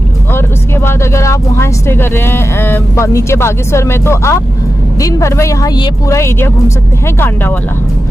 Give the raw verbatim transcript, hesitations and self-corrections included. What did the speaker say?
और उसके बाद अगर आप वहाँ स्टे कर रहे हैं नीचे बागेश्वर में, तो आप दिन भर में यहाँ ये पूरा एरिया घूम सकते हैं कांडा वाला।